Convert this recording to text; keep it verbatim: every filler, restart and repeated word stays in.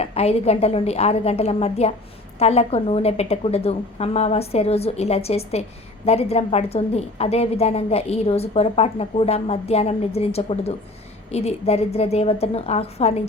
ఐదు గంటల నుండి ఆరు గంటల మధ్య తలకు నూనె పెట్టకూడదు. అమావాస్య రోజు ఇలా చేస్తే దరిద్రం పడుతుంది. అదే విధానంగా ఈ రోజు పొరపాటున కూడా మధ్యాహ్నం నిద్రించకూడదు. ఇది దరిద్ర దేవతను ఆహ్వానించ.